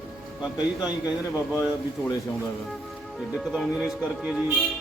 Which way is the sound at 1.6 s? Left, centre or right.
Left.